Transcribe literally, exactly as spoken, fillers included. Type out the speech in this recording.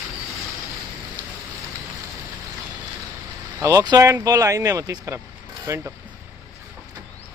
ఆ Volks wagon polo అయిందేమో, తీసుకురా Vento.